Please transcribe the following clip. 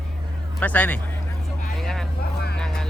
ไปไสนี่ ไปงานหน้างาน